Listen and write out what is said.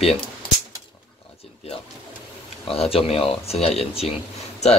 变，把它剪掉，啊，它就没有剩下眼睛。再。